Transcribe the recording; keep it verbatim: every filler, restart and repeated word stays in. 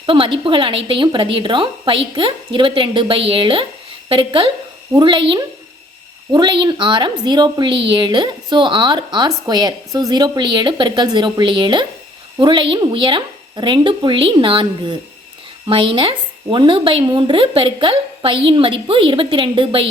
இப்போ மதிப்புகள் அனைத்தையும் பிரதியிடுறோம். பைக்கு இருபத்தி ரெண்டு பை ஏழு பெருக்கல் உருளையின் உருளையின் ஆரம் ஜீரோ புள்ளி ஏழு. So R R square. So zero புள்ளி ஏழு பெருக்கல் ஜீரோ புள்ளி ஏழு. உருளையின் உயரம் ரெண்டு புள்ளி நான்கு மைனஸ் ஒன்று பை மூன்று பெருக்கல் பையின் மதிப்பு இருபத்தி ரெண்டு பை.